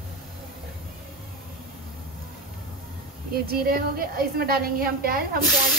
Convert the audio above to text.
ये जीरे हो गए, इसमें डालेंगे हम प्याज। हम प्याज।